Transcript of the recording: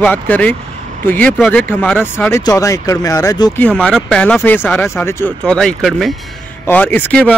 बात करें तो ये प्रोजेक्ट हमारा 14.5 एकड़ में आ रहा है, जो कि हमारा पहला फेस आ रहा है 14.5 एकड़ में। और इसके बाद।